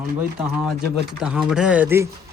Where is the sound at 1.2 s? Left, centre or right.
Centre.